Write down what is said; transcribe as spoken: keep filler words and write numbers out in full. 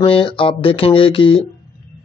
में आप देखेंगे कि।